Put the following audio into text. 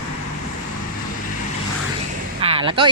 แล้วก็